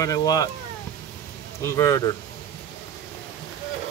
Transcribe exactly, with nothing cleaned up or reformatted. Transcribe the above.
Hundred watt inverter.